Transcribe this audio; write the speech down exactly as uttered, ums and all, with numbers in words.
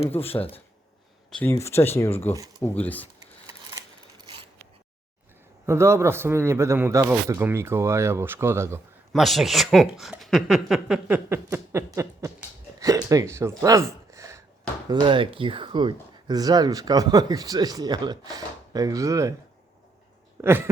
Tu wszedł. Czyli wcześniej już go ugryzł. No dobra, w sumie nie będę mu dawał tego Mikołaja, bo szkoda go. Masz Reksiu! Reksiu, zas! Za jaki chuj. Zżarł już kawałek wcześniej, ale jak żre.